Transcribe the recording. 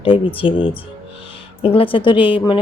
বিছিয়ে দিয়েছি। এগুলা চাদর এই মানে।